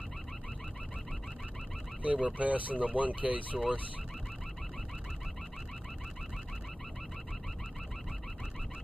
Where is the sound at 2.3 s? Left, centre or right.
Right.